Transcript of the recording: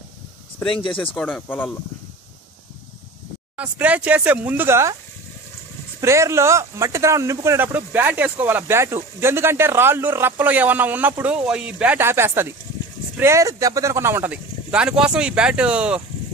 Spraying చేసేసుకోవడమే పొలాల్లో. Spray చేసే ముందుగా స్ప్రేయర్లో మట్టి ద్రావణం నింపుకునేటప్పుడు బ్యాట్ వేసుకోవాలి. బ్యాటు ఎందుకంటే రాళ్ళు రప్పలు ఏమన్నా ఉన్నప్పుడు ఈ బ్యాట్ ఆపేస్తుంది, స్ప్రేయర్ దెబ్బ తినకుండా ఉంటుంది. దానికోసం ఈ బ్యాట్.